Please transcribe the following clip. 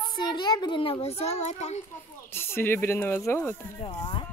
Серебряного золота. Серебряного золота? Да.